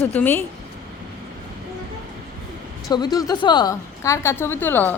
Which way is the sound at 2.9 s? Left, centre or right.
Centre.